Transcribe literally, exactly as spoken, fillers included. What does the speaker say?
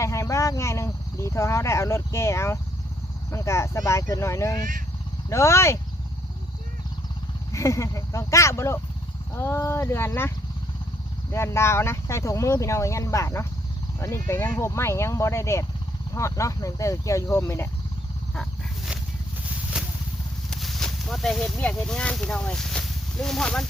ให้บ้างง่ายหนึงดีเท่าเฮาได้เอารถแก้เอา มันก็สบายขึ้นหน่อยนึง โดย กองกะบ่ลูกเออเดือนนะ เดือนดาวนะใส่ถุงมือพี่น้องยันบาทเนาะตอนนี้ก็ยังโหบไหมยังบ่ได้แดดฮอดเนาะแม่นเตอเกี่ยวอยู่โฮมนี่แหละ ฮะ บ่แต่เฮ็ดเวียกเฮ็ดงานพี่น้องเอ้ย ลืมฮอดวัน